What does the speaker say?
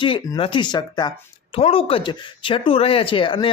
નથી શકતા, થોડુંક જ છેટું રહે છે અને.